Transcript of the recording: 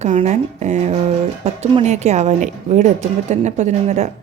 കാണാൻ 10 മണിയൊക്കെ ആവാനായി. വീട് എത്തുമ്പോൾ തന്നെ 11:30.